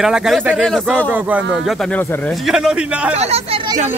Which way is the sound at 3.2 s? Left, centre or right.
Right.